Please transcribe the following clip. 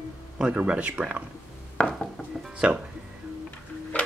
More like a reddish brown. So,